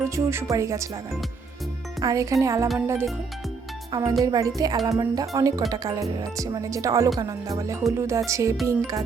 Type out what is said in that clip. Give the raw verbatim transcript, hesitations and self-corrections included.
প্রচুর সুপারি গাছ লাগানো। আর এখানে অ্যালামান্ডা দেখুন, আমাদের বাড়িতে অ্যালামান্ডা অনেক কটা কালারের আছে, মানে যেটা অলকানন্দা বলে, হলুদ আছে, পিঙ্ক আছে।